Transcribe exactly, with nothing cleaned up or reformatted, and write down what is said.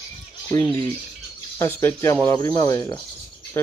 Quindi aspettiamo la primavera.